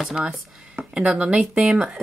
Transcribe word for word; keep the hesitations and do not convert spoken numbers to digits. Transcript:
Nice. And underneath them